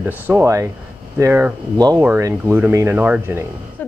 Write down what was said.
To soy, they're lower in glutamine and arginine. So